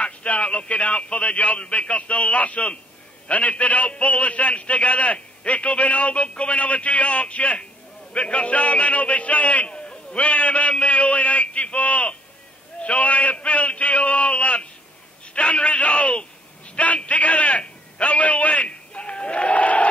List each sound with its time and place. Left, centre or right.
0.0 s a man's voice: left